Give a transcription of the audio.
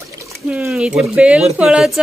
इथे बेल फळाचा.